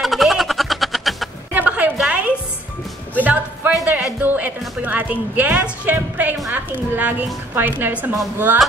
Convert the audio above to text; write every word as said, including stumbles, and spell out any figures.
Na ba kayo, guys? Without further ado, eto na po yung ating guest. Siyempre, yung aking laging partner sa mga vlog.